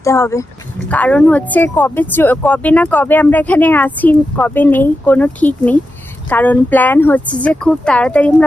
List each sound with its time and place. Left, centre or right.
0.0 s speech: centre